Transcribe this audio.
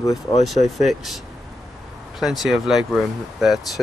With ISOFIX, plenty of legroom there too.